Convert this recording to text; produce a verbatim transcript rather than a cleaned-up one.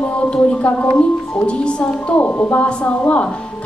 を取り囲み、おじいさんとおばあさんは。